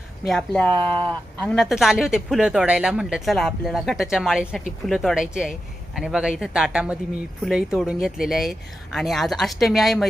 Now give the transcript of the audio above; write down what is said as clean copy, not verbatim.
मी आपल्या अंगणातच आले होते फुलं तोडायला. म्हटलं चला, आपल्याला घटाच्या माळेसाठी फुलं तोडायची आहे. आणि बघा, इथं ताटामध्ये मी फुलंही तोडून घेतलेले आहे. आणि आज अष्टमी आहे.